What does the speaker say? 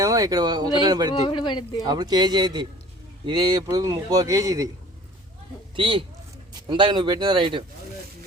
ఇక్కడ ఒకటే పడింది. ఒకటి పడిద్ది. అప్పుడు కేజీ అయింది. ఇది ఇప్పుడు 30 కేజీ. ఇది తీ, ఇందాక నువ్వు పెట్టిన రైట్.